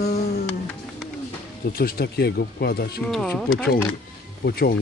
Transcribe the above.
To coś takiego wkłada się i tu się pociąga.